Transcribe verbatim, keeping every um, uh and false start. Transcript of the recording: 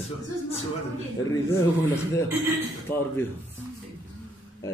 الربا هو اللي خذاه طار بهم.